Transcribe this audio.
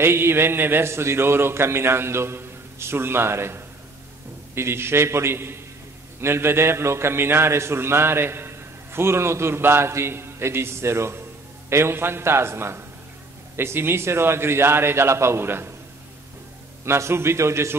Egli venne verso di loro camminando sul mare. I discepoli, nel vederlo camminare sul mare, furono turbati e dissero: «È un fantasma!» E si misero a gridare dalla paura. Ma subito Gesù